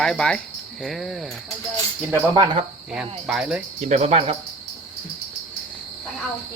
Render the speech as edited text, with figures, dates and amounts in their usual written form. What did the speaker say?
บายบายเออ กินแบบบ้านๆนะครับ เนี่ยบายเลย กินแบบบ้านๆครับ ต้องเอา